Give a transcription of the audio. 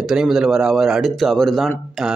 துணை முதல்வர் ஆவார். அடுத்து அவர்தான்.